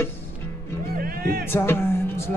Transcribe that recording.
In times.